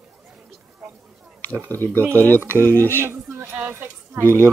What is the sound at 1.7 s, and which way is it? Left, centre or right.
Speech, left.